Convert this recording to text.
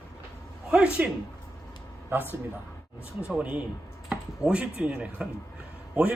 훨씬 낫습니다. 성서원이 50주년에는.